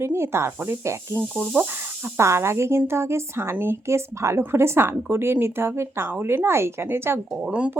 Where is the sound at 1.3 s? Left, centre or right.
Right.